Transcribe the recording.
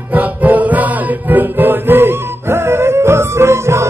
Caporal Plutonic,